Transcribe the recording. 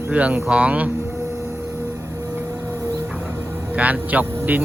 เรื่องของ การจกดิน